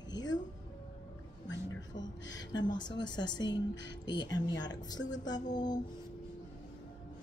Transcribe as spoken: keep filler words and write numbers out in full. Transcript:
You. Wonderful. And I'm also assessing the amniotic fluid level.